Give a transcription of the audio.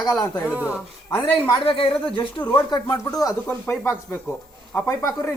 ಆಗಲ್ಲ ಅಂತ ಹೇಳಿದ್ರು. ಅಂದ್ರೆ ಇಲ್ಲಿ ಮಾಡ್ಬೇಕಾಗಿರೋದು just road cut ಮಾಡ್ಬಿಟ್ಟು ಅದಕ್ಕೊಂದು ಪೈಪ್ ಹಾಕ್ಸ್ಬೇಕು. ಆ ಪೈಪ್ ಹಾಕಿದ್ರೆ.